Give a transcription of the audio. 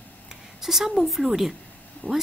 So sambung flow dia.